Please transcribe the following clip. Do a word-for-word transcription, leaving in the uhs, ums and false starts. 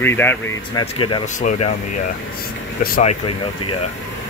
That reads, and that's good. That'll slow down the uh, the cycling of the uh,